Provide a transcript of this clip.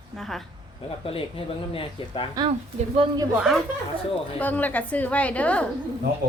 นะคะ แล้วกับตัวเลขให้เบิ้งน้ำแน่เกียรติตัง เอ้าอยากเบิ่งอยู่บ่เอ้า เอาโซ่ให้ เบิ่งแล้วก็ซื้อไว้เด้อ น้อง